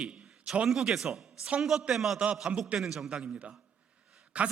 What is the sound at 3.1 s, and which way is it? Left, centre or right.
A man's voice, right.